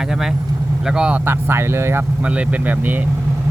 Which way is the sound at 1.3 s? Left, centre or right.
Right.